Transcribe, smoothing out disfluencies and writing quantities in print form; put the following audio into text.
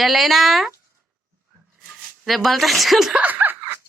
ఎలైనా రిబ్బన్లు తెచ్చుకున్నా.